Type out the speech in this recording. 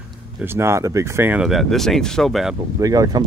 Is not a big fan of that. This ain't so bad, but they got to come.